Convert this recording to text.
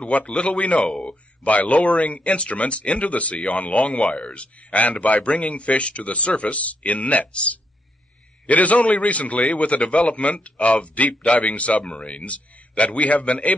What little we know by lowering instruments into the sea on long wires and by bringing fish to the surface in nets. It is only recently, with the development of deep diving submarines, that we have been able